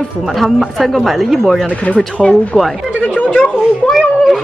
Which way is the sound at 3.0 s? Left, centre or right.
Left.